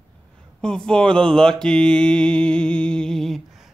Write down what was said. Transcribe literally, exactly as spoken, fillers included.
For the lucky.